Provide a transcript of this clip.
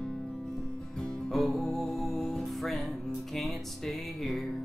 Oh, friend, you can't stay here.